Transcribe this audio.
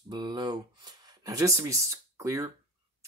Below. Now, just to be clear,